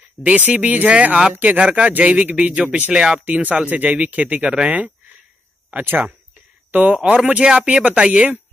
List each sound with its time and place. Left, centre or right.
0.4 s speech: right
5.9 s speech: right
7.0 s speech: right